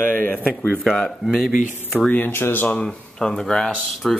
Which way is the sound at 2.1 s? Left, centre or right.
Left.